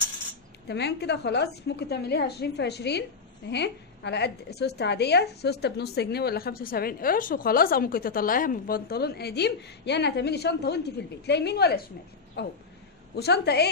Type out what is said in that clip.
تمام كده خلاص. ممكن تعمليها 20 في 20 اهي على قد سوسته عادية، سوسته بنص جنيه ولا 75 قرش وخلاص. أو ممكن تطلعيها من بنطلون قديم، يعني هتعملي شنطه وانت في البيت، لا يمين ولا شمال اهو. وشنطه إيه؟